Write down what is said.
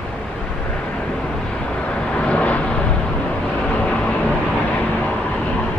(no speech)